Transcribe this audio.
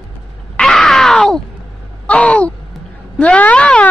Ow! Oh! Ah!